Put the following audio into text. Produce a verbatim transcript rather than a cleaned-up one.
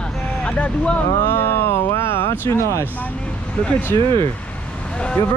Ada dua. Oh wow, aren't you nice? Look at you. You're very